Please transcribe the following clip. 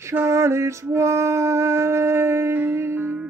Charlie's wife.